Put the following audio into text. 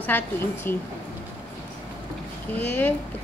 1 inci. Okey.